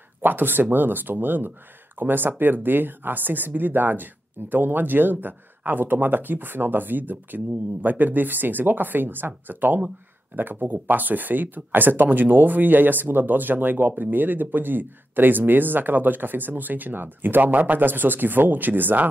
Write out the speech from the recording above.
4 semanas tomando, começa a perder a sensibilidade. Então não adianta, ah, vou tomar daqui pro final da vida, porque não vai perder eficiência. Igual cafeína, sabe? Você toma, daqui a pouco passa o efeito, aí você toma de novo e aí a segunda dose já não é igual à primeira e depois de 3 meses aquela dose de cafeína você não sente nada. Então a maior parte das pessoas que vão utilizar